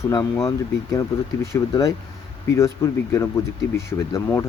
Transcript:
সুনামগঞ্জ বিজ্ঞান ও প্রযুক্তি বিশ্ববিদ্যালয়, পিরোজপুর বিজ্ঞান ও প্রযুক্তি বিশ্ববিদ্যালয়। মোট।